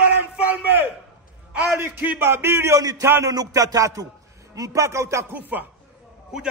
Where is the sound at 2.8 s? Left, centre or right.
Right.